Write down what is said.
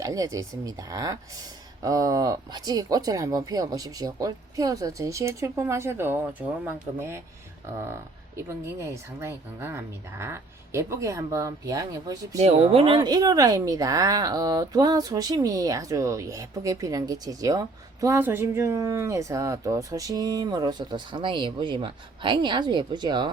알려져 있습니다. 멋지게 꽃을 한번 피워 보십시오. 꽃 피워서 전시에 출품하셔도 좋을 만큼의 이분 굉장히 상당히 건강합니다. 예쁘게 한번 비양해 보십시오. 네, 5번은 1호라입니다. 두화 소심이 아주 예쁘게 피는 개체지요. 두화 소심 중에서 또 소심으로서도 상당히 예쁘지만 화행이 아주 예쁘죠.